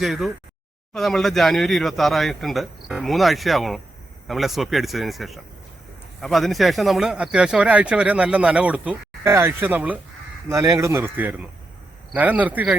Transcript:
ചെയ്തു. അപ്പോൾ നമ്മളുടെ ജാനുവരി 26 ആയിട്ടുണ്ട്. 3 ആഴ്ചയാവണം നമ്മൾ SOP അടിച്ചതിന് ശേഷം. അപ്പോൾ അതിന് ശേഷം നമ്മൾ അത്യാവശ്യം ഒരാഴ്ച വരെ നല്ല നന കൊടുത്തു. ഒരാഴ്ച നമ്മൾ നനയങ്ങോട്ട് നിർത്തിയായിരുന്നു. നന നിർത്തി.